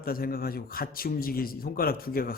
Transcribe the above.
생각하시고 같이 움직이, 손가락 두 개가.